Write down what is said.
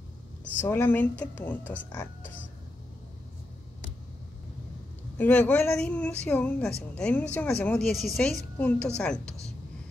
Solamente puntos altos. Luego de la disminución, la segunda disminución, hacemos 16 puntos altos.